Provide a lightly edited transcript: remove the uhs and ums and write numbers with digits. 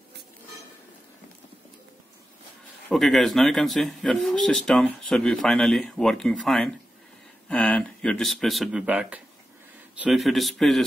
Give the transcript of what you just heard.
Okay guys, now you can see your system should be finally working fine and your display should be back. So if your display is